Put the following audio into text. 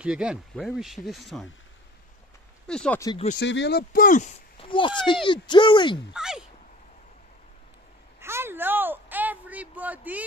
Again, where is she this time? Miss Ottie Gracivia LaBouffe! What are you doing? Hi. Hello, everybody.